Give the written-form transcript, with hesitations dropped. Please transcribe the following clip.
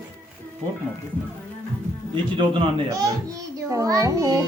Korkma korkma. İyi ki doğdun anne yap.